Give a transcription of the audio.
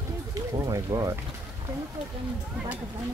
Oh my God.